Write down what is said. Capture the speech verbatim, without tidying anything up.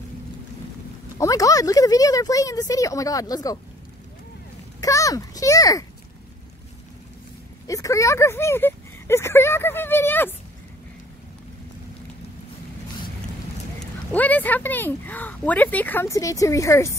Oh my god, look at the video they're playing in the city. Oh my god, let's go. Come here. It's choreography. It's choreography videos. What is happening? What if they come today to rehearse?